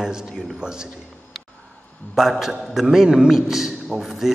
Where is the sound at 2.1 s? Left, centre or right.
Centre.